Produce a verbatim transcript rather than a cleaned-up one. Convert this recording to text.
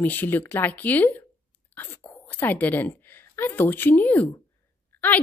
Me she looked like you? Of course I didn't. I thought you knew. I